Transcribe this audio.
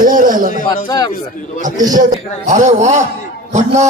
राहिला नाही. अतिशय. अरे वा, पुन्हा.